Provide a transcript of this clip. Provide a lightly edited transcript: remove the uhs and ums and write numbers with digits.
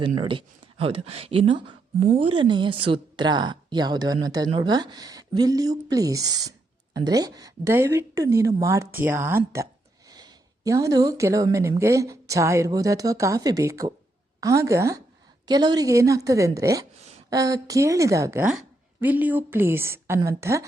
ನೋಡಿ. ಹೌದು, ಇನ್ನು ಮೂರನೆಯ ಸೂತ್ರ ಯಾವುದು ಅನ್ನುವಂಥದ್ದು ನೋಡುವ. Will you please ಅಂದರೆ ದಯವಿಟ್ಟು ನೀನು ಮಾಡ್ತೀಯಾ ಅಂತ. ಯಾವುದು ಕೆಲವೊಮ್ಮೆ ನಿಮಗೆ ಚಹಾ ಇರ್ಬೋದು ಅಥವಾ ಕಾಫಿ ಬೇಕು. ಆಗ ಕೆಲವರಿಗೆ ಏನಾಗ್ತದೆ ಅಂದರೆ, ಕೇಳಿದಾಗ "Will you please" ಅನ್ನುವಂಥ.